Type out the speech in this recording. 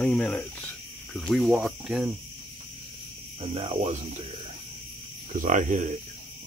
Minutes, because we walked in and that wasn't there, because I hit it.